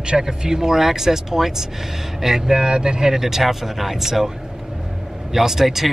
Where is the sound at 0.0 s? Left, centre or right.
Centre.